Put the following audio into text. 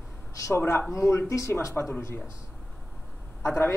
Sobre moltíssimes patologies. A través